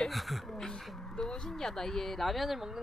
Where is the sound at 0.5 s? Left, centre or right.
Centre.